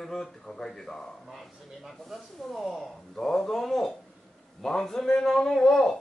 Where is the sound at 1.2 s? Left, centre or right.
Centre.